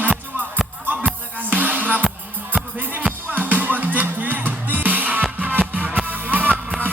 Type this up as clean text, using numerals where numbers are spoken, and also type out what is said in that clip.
ในจังหวะออฟบิทแล้วกันนะครับผมกับเพลงที่มีชื่อว่าชัวเจ็ดทีตี